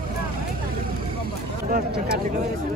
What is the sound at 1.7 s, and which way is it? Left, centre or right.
Speech, right.